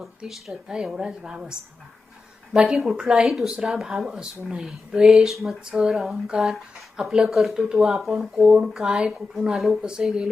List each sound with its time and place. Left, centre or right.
0.5 s a woman's voice: centre
2.6 s a woman's voice: centre
9.6 s a woman's voice: centre